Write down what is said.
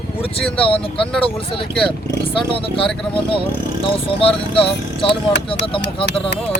ಕುರ್ಚಿಯಿಂದ ಒಂದು ಕನ್ನಡ ಉಳಿಸಲಿಕ್ಕೆ ಒಂದು ಸಣ್ಣ ಒಂದು ಕಾರ್ಯಕ್ರಮವನ್ನು ನಾವು ಸೋಮವಾರದಿಂದ ಚಾಲು ಮಾಡ್ತೀವಿ ಅಂತ ತಮ್ಮ ಮುಖಾಂತರ ನಾನು.